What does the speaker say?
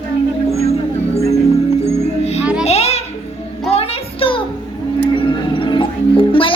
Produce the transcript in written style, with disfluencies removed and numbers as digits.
ए, कोण आहेस तू? मला.